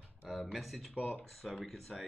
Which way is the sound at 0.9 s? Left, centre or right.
Left.